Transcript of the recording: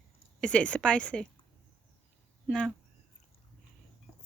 Is it spicy? No.